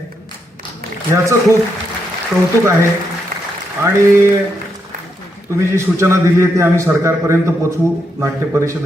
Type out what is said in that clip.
याचं खूप कौतुक आहे आणि तुम्ही जी सूचना दिली आहे ती आम्ही सरकारपर्यंत पोचवू, नाट्य परिषद.